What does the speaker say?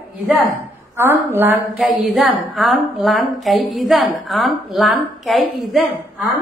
ইদান, আন লান কাই ইদান, আন লান কাই ইদান, আন লান কাই ইদান, আন।